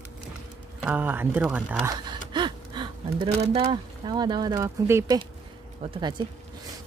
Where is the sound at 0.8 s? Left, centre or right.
Centre.